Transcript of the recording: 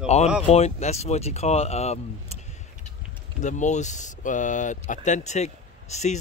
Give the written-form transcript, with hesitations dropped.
On point. That's what you call the most authentic season.